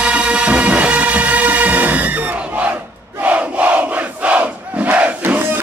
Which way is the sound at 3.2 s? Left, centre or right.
Right.